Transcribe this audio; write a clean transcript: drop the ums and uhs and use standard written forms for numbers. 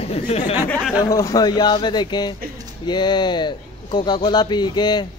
तो यहाँ पे देखें, ये Coca Cola P के।